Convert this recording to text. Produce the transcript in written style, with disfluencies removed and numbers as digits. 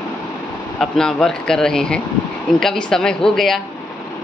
अपना वर्क कर रहे हैं। इनका भी समय हो गया।